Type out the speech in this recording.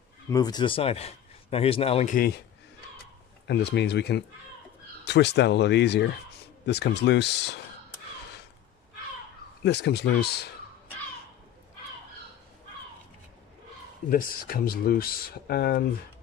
Move it to the side. Now here's an Allen key, and this means we can twist that a lot easier. This comes loose. This comes loose. This comes loose, and